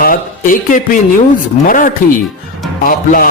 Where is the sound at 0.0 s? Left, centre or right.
Left.